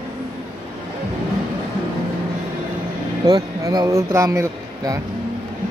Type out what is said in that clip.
Oh, ano, Ultra Milk ya.